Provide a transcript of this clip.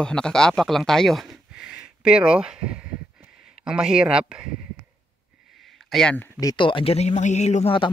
Nakakaapak lang tayo. Pero ang mahirap, ayan, dito, andyan na yung mga yelo, mga.